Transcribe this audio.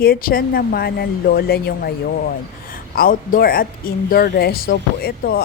Kitchen naman ng lola nyo ngayon. Outdoor at indoor resto po ito.